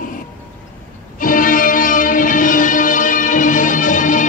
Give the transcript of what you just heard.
(no speech)